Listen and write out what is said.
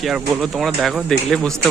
কি আর বলবো, তোমরা দেখো, দেখলে বুঝতে।